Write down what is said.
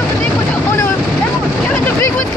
The big one. Oh no, Kevin, the big one's.